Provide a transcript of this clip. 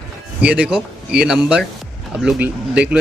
ये देखो, ये नंबर आप लोग देख लो।